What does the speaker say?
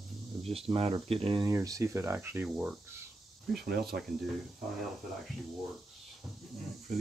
It was just a matter of getting in here to see if it actually works. Here's what else I can do to find out if it actually works. For